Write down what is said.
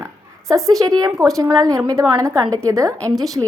സസ്യശരീരം കോശങ്ങളാൽ നിർമ്മിതമാണെന്ന് കണ്ടെത്തിയത് MJ.